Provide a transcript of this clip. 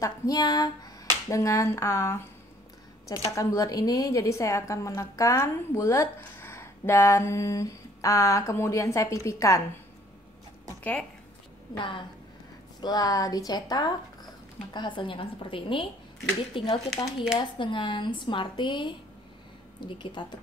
Cetaknya dengan cetakan bulat ini, jadi saya akan menekan bulat dan kemudian saya pipihkan. Oke. Nah, setelah dicetak, maka hasilnya akan seperti ini. Jadi tinggal kita hias dengan Smartie. Jadi kita tekan.